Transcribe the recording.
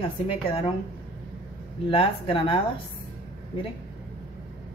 Así me quedaron las granadas. Miren.